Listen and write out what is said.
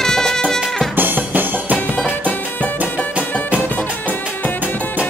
(no speech)